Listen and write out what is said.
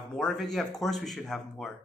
More of it? Yeah, of course we should have more.